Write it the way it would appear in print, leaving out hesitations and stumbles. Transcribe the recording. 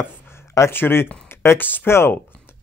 Actually expel.